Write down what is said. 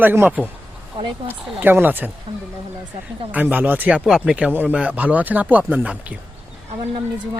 আলাইকুম আপু। ওয়ালাইকুম আসসালাম। কেমন আছেন? আলহামদুলিল্লাহ ভালো আছি। আপনি কেমন? আমি ভালো আছি আপু, আপনি কেমন ভালো আছেন? আপু আপনার নাম কি? আমার নাম নিঝুমা।